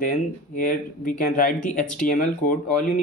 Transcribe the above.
Then here we can write the HTML code. All you